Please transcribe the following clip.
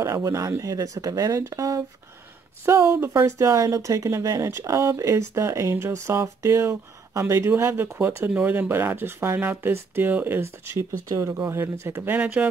I went on ahead and took advantage of. So the first deal I ended up taking advantage of is the Angel Soft deal. They do have the Quilted Northern, but I just find out this deal is the cheapest deal to go ahead and take advantage of.